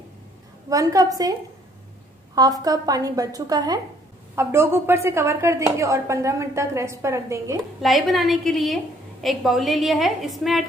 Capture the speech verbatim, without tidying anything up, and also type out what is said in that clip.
One cup से half cup पानी बच चुका है। अब डो को ऊपर से कवर कर देंगे और पंद्रह मिनट तक रेस्ट पर रख देंगे। लाई बनाने के लिए एक बाउल ले लिया है, इसमें ऐड।